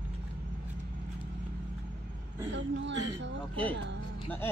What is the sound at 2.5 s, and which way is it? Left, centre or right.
Speech, right.